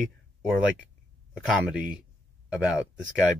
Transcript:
Or like a comedy about this guy.